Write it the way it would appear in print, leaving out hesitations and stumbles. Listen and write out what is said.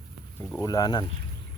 Nag-uulanan.